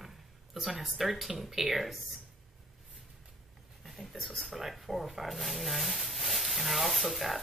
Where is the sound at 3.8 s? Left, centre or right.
Centre.